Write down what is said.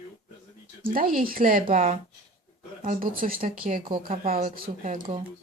Daj jej chleba. Albo coś takiego, kawałek suchego.